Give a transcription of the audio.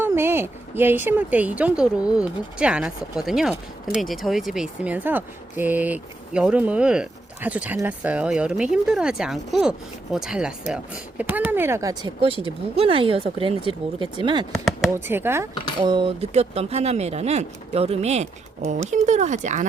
처음에 이 아이 심을 때 이 정도로 묵지 않았었거든요. 근데 이제 저희 집에 있으면서 이제 여름을 아주 잘 났어요. 여름에 힘들어하지 않고 잘 났어요. 파나메라가 제 것이 이제 묵은 아이여서 그랬는지 모르겠지만 제가 느꼈던 파나메라는 여름에 힘들어하지 않았.